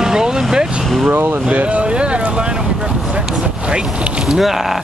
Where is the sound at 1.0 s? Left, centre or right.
Right.